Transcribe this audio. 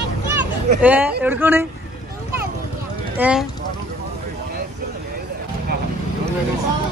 എവിടേക്കാണ്?